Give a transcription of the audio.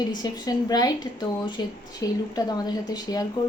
Reception bride, তো সেই লুকটা তোমাদের সাথে শেয়ার করব।